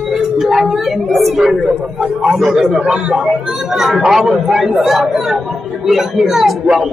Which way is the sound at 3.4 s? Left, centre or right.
Centre.